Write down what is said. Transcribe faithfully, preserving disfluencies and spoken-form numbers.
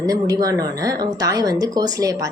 வந்து முடிவானோடனே அவங்க தாய் வந்து கோசலையை பார்த்து.